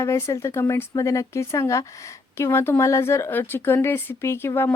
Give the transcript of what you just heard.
हवे असेल तर कमेंट्समध्ये नक्कीच सांगा किंवा तुम्हाला जर चिकन रेसिपी किंवा.